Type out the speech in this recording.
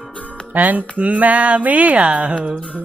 And Mamia.